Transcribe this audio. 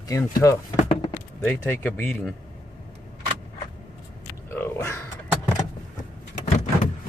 Tough. They take a beating. Oh.